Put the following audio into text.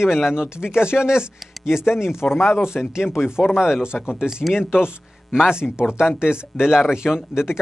Activen las notificaciones y estén informados en tiempo y forma de los acontecimientos más importantes de la región de Tecámac.